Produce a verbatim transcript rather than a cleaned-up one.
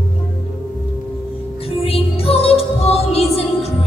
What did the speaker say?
Cream-colored ponies and